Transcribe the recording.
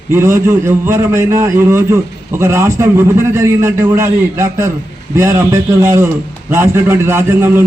ఈరోజు ఎవరమైనా ఈరోజు ఒక రాష్ట్రం విభజన జరిగిందంటే కూడా అది డాక్టర్ బిఆర్ అంబేద్కర్ గారు రాసినటువంటి రాజ్యాంగంలో.